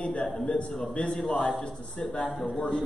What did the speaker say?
Need that in the midst of a busy life just to sit back and worship.